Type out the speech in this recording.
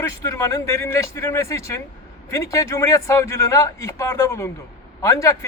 Soruşturmanın derinleştirilmesi için Finike Cumhuriyet Savcılığına ihbarda bulundu. Ancak